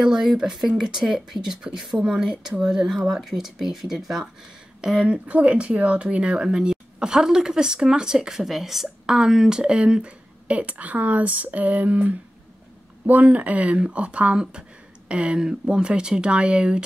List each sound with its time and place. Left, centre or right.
0.0 s speech: centre
4.8 s speech: right